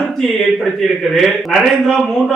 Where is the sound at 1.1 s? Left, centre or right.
Centre.